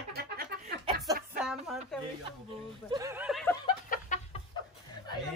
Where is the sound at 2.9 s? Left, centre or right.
Centre.